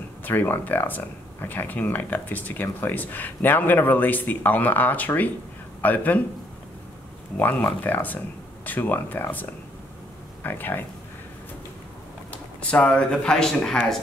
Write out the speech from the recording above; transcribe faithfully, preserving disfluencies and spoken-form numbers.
Three one thousand. Okay, can you make that fist again, please? Now I'm gonna release the ulnar artery, open, one one thousand, two one thousand. Okay. So the patient has